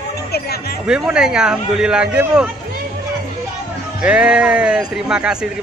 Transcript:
Bu Muning, alhamdulillah nggih, Bu. Terima kasih.